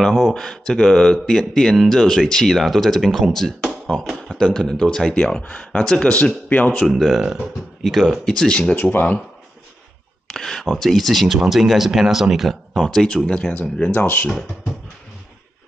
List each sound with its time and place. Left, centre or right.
0.0 s speech: centre
6.5 s speech: left
7.0 s speech: centre
8.3 s speech: centre
10.2 s speech: centre
13.5 s speech: left